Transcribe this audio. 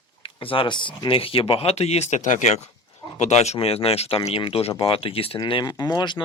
Зараз в них є багато їсти, так як в подальшому я знаю, що там їм дуже багато їсти не можна.